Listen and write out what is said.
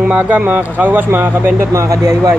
Umaga mga kakalwas, mga kabendot, mga ka-DIY.